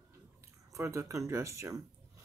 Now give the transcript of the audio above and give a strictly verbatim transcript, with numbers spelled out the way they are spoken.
For the congestion.